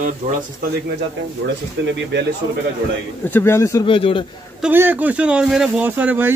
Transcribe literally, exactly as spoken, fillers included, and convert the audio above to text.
जोड़ा सस्ता देखना चाहते हैं, जोड़ा सस्ते में भी बयालीस सौ रुपए का जोड़ा है ये। अच्छा, बयालीस सौ रुपये जोड़ा। तो भैया एक क्वेश्चन और मेरे बहुत सारे भाई।